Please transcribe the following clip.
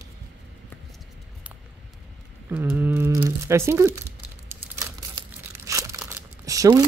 I think showing